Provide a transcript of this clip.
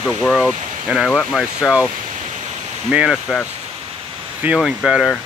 The world, and I let myself manifest feeling better.